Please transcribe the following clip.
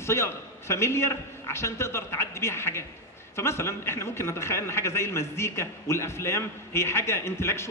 صيغ familiar عشان تقدر تعدي بيها حاجات. فمثلا إحنا ممكن نتخيل ان حاجة زي المزيكا والأفلام هي حاجة intellectual.